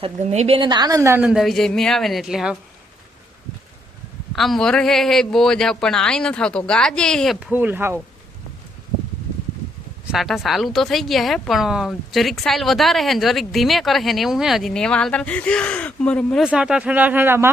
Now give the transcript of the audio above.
ગમે બેને તો આનંદ આનંદ આવી જાય મેં આવે ને એટલે. હાવ આમ વરહે હે બહુ જ હાવ, પણ આય નથી આવતો, ગાજે હે ફૂલ હાવ. સાટા ચાલુ તો થઈ ગયા હે, પણ જરીક સાઈલ વધારે હે ને જરીક ધીમે કરે હે ને એવું હે. હજી નેવા હાલતા. મારા મારા સાટા ઠંડા ઠંડા.